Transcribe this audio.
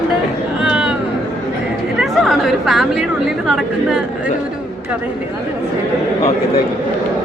രസമാണ്, ഒരു ഫാമിലിയുടെ ഉള്ളിൽ നടക്കുന്ന ഒരു കഥയല്ലേ, നല്ല രസമായിട്ട്. Okay, thank you.